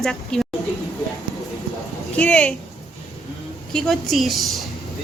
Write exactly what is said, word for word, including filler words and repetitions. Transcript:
যাক কি। কিরে, কি করছিস?